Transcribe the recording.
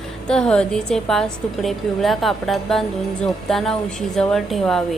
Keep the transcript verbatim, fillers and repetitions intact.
तर हळदीचे पाच तुकडे पिवळ्या कापडात बांधून झोपताना उशीजवळ ठेवावे.